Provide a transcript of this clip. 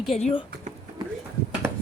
Geliyor.